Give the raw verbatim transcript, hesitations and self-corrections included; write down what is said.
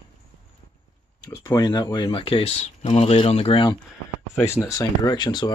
It was pointing that way in my case. I'm gonna lay it on the ground facing that same direction so